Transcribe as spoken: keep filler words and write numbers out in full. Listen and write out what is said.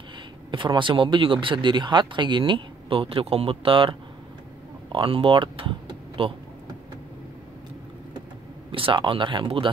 Informasi mobil juga bisa dilihat kayak gini. Tuh, trip komputer, onboard, tuh. Bisa owner handbook dan.